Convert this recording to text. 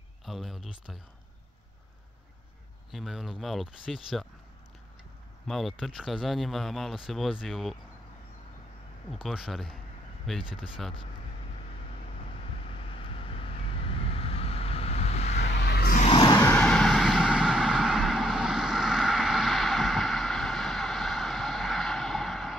Ali ne odustaju. Imaju onog malog psića, malo trčka za njima, a malo se vozi u košari. Vidjet ćete sad.